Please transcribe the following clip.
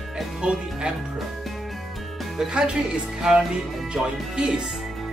and told the emperor, "The country is currently enjoying peace.